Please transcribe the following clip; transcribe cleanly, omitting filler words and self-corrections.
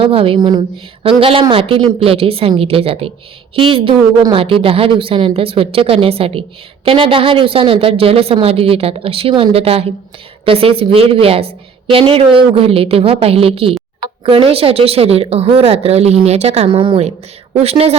व्हावे म्हणून अंगाला माती लिंपल्याचे सांगितले जाते. हीच धूळ व माती 10 दिवसानंतर स्वच्छ करण्यासाठी त्यांना 10 दिवसानंतर जलसमाधी देतात अशी मान्यता आहे. तसेच वेदव्यास यांनी डोळे उघडले तेव्हा पाहिले की गणेशाचे शरीर अहोरात्र लिहिण्याच्या कामामुळे उष्ण.